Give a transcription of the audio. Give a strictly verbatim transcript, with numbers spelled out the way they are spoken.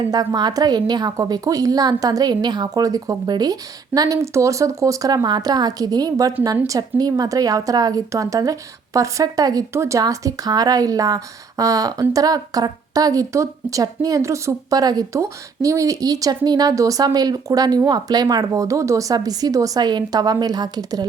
ಅಂದಾಗ ಮಾತ್ರ ಎಣ್ಣೆ ಹಾಕೋಬೇಕು, ಇಲ್ಲ ಅಂತಂದರೆ ಎಣ್ಣೆ ಹಾಕೊಳ್ಳೋದಕ್ಕೆ ಹೋಗಬೇಡಿ. ನಾನು ನಿಮ್ಗೆ ತೋರ್ಸೋದಕ್ಕೋಸ್ಕರ ಮಾತ್ರ ಹಾಕಿದ್ದೀನಿ. ಬಟ್ ನನ್ನ ಚಟ್ನಿ ಮಾತ್ರ ಯಾವ ಥರ ಆಗಿತ್ತು ಅಂತಂದರೆ ಪರ್ಫೆಕ್ಟಾಗಿತ್ತು, ಜಾಸ್ತಿ ಖಾರ ಇಲ್ಲ, ಒಂಥರ ಕರೆಕ್ಟಾಗಿತ್ತು. ಚಟ್ನಿ ಅಂತೂ ಸೂಪರಾಗಿತ್ತು. ನೀವು ಈ ಚಟ್ನಿನ ದೋಸೆ ಮೇಲೆ ಕೂಡ ನೀವು ಅಪ್ಲೈ ಮಾಡ್ಬೋದು. ದೋಸೆ, ಬಿಸಿ ದೋಸೆ ಏನು ತವಾ ಮೇಲೆ ಹಾಕಿರ್ತೀರಲ್ಲ.